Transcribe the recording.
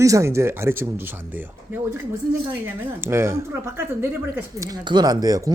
이상 이제 아랫집은 누수 안 돼요. 내가 어저께 무슨 생각이냐면은 네. 땅 뚫어 바깥으로 내려버릴까 싶은 생각. 그건 안 돼요.